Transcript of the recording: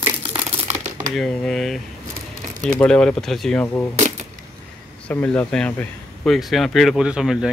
ये हो गए, ये बड़े वाले पत्थर चाहिए आपको, सब मिल जाते हैं यहाँ पे। कोई एक से यहाँ पेड़ पौधे सब मिल जाएंगे।